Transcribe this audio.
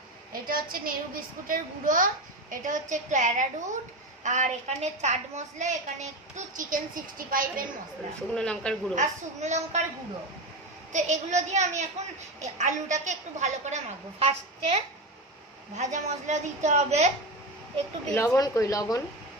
এটা হচ্ছে নেরু বিস্কুটের গুঁড়ো, এটা হচ্ছে একটু অ্যারারুট, আর এখানে চাট মশলা, এখানে একটু চিকেন 65-এর মশলা, শুকনো লঙ্কার গুঁড়ো আর শুকনো লঙ্কার গুঁড়ো। তো এগুলো দিয়ে আমি এখন আলুটাকে একটু ভালো করে মাখবো। ফার্স্টে ভাজা মশলা দিতে হবে একটু। লবণ কই? লবণ।